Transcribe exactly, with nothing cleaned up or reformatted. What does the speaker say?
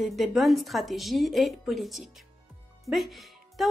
Des bonnes stratégies et politiques. باهي.